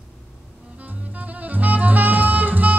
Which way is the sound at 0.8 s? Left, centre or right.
Right.